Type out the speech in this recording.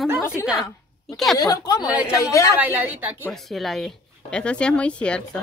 Música. ¿Y qué? Pues? ¿Cómo? Le echamos una bailadita aquí. Pues sí, eso sí es muy cierto.